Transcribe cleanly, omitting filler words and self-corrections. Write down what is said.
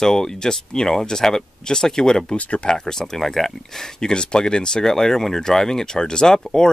So you just, you know, just have it just like you would a BoosterPack or something like that. You can just plug it in the cigarette lighter, and when you're driving, it charges up. Or